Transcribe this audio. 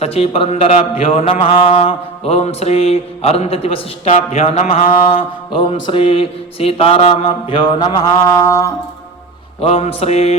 శచీపురందరాభ్యో నమః. ఓం శ్రీ అరుంధతి వశిష్టాభ్యో నమః. ఓం శ్రీ సీతారామభ్యో నమః. ఓం శ్రీ.